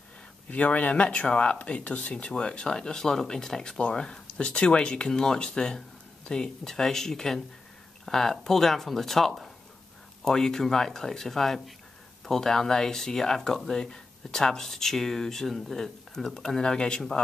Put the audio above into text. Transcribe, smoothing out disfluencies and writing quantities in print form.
If you're in a Metro app, it does seem to work. So I just load up Internet Explorer. There's two ways you can launch the interface. You can pull down from the top, or you can right click. So if I pull down there, you see I've got the tabs to choose and the navigation bar.